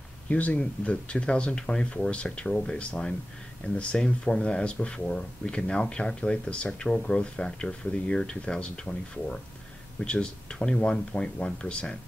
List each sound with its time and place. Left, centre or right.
0.3 s speech: left